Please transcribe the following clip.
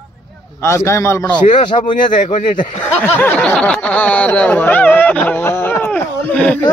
आज काई माल बनाओ? सीरा सब उन्हें देखो जी। अरे वाह, वाह।